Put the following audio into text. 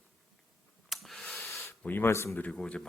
뭐 이 말씀 드리고 이제.